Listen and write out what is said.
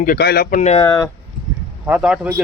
કે કાલે આપણને 7-8 વાગે.